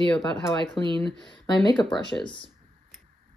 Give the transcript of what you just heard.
About how I clean my makeup brushes.